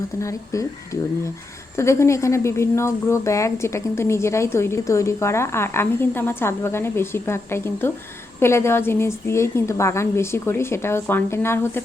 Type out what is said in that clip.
নতুন আরেকটি ভিডিও নিয়ে। তো দেখুন, এখানে বিভিন্ন গ্রো ব্যাগ যেটা কিন্তু নিজেরাই তৈরি তৈরি করা। আর আমি কিন্তু আমার ছাদ বাগানে বেশিরভাগটাই কিন্তু ফেলে দেওয়া জিনিস দিয়েই কিন্তু বাগান বেশি করি, সেটা ওই কন্টেনার হতে।